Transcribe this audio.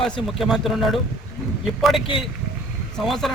ముఖ్యమంత్రి ఉన్నాడు. ఇప్పటికీ సంవత్సరం.